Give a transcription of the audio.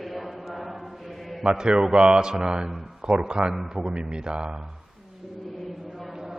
마태오가 전한 거룩한 복음입니다.